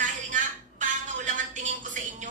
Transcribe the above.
Dahil nga, bangaw lang ang tingin ko sa inyo.